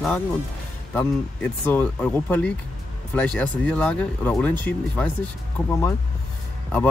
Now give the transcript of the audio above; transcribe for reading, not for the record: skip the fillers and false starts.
Und dann jetzt so Europa League, vielleicht erste Niederlage oder unentschieden, ich weiß nicht, gucken wir mal. Aber